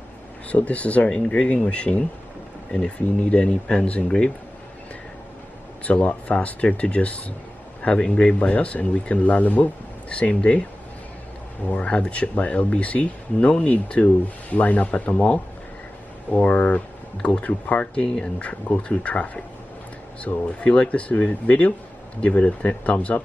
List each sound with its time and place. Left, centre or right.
0.5 s speech: left
1.1 s a man's voice: left
3.3 s speech: left
5.9 s a man's voice: left
8.4 s speech: left
11.6 s speech: left